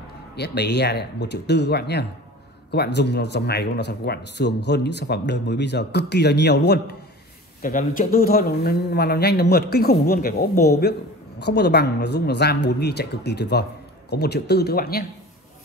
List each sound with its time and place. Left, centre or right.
0.4 s speech: left